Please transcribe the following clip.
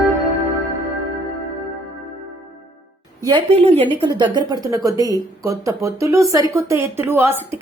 ఏపీలో ఎన్నికలు దగ్గర పడుతున్న కొద్దీ కొత్త పొత్తులు, సరికొత్త ఎత్తులు ఆసక్తి.